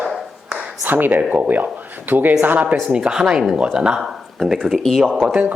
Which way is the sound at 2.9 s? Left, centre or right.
Centre.